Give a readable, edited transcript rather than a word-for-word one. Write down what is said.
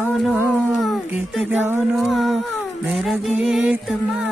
गाउनु गीत गाउनु मेरो गीतमा।